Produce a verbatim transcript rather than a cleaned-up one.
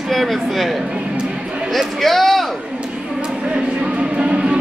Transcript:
שתים עשרה. Let's go!